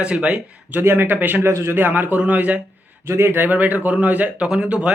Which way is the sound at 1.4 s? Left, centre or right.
Right.